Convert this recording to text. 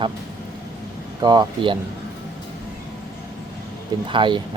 ครับ ก็เปลี่ยน เป็นไทย